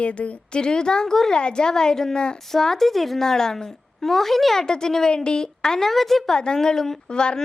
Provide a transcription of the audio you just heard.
തിരുവിതാംകൂർ രാജാവായിരുന്ന സ്വാതി തിരുനാളാണ്. മോഹിനിയാട്ടത്തിനു വേണ്ടി അനവധി പദങ്ങളും വർണ്ണ.